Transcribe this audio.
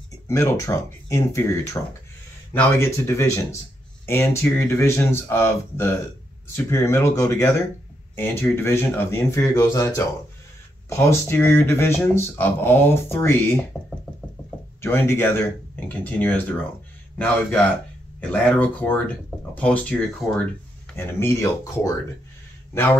Middle trunk, inferior trunk. Now we get to divisions. Anterior divisions of the superior middle go together. Anterior division of the inferior goes on its own. Posterior divisions of all three join together and continue as their own. Now we've got a lateral cord, a posterior cord, and a medial cord. Now we're